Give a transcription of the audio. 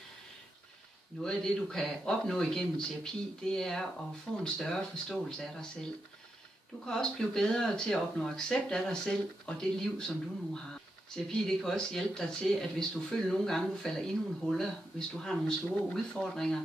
Noget af det, du kan opnå igennem terapi, det er at få en større forståelse af dig selv. Du kan også blive bedre til at opnå accept af dig selv og det liv, som du nu har. Terapi, det kan også hjælpe dig til, at hvis du føler nogle gange, du falder i nogle huller, hvis du har nogle store udfordringer,